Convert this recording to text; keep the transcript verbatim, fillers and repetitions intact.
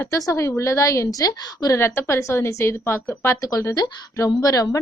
ரத்த சோகை உள்ளதா என்று ஒரு ரத்த பரிசோதனை செய்து பார்க்க பார்த்து கொள்றது ரொம்ப ரொம்ப.